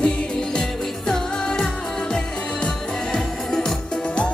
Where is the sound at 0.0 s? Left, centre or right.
Centre.